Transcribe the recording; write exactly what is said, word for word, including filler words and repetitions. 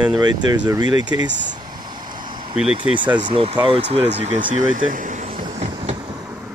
And right there is a relay case. Relay case has no power to it, as you can see right there.